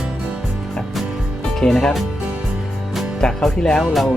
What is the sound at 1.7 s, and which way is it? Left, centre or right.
Speech, centre.